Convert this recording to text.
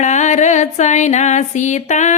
रचायना Sita.